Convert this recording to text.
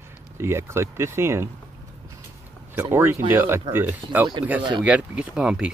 So you got to click this in. So, or you can do it like this. Oh, we got to get the bottom piece.